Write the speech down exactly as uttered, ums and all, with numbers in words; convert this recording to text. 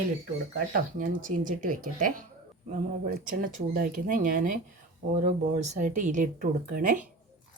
ഇട്ട് കൊടുക്കാം കേട്ടോ. ഞാൻ ചീഞ്ചട്ടി വെക്കട്ടെ. നമ്മൾ വെളിച്ചെണ്ണ ചൂടാക്കുന്നത് ഞാൻ ഓരോ ബോൾസായിട്ട് ഇതിലിട്ട് കൊടുക്കണേ.